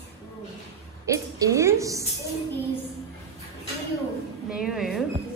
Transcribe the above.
It is It is new. New.